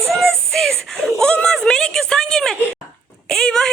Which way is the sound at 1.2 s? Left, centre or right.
Centre.